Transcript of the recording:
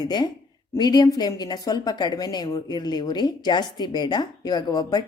ಇದೆ. ಮೀಡಿಯಮ್ ಫ್ಲೇಮ್ಗಿನ್ನ ಸ್ವಲ್ಪ ಕಡಿಮೆನೇ ಇರಲಿ ಉರಿ, ಜಾಸ್ತಿ ಬೇಡ. ಇವಾಗ ಒಬ್ಬಟ್ಟು.